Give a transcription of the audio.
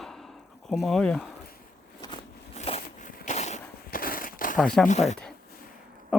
고마워요. 다시 한번 봐야 돼.